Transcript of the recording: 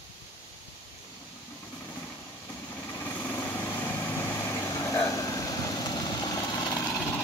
(no speech)